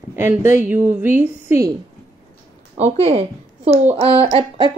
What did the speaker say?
and the UVC. Okay, so.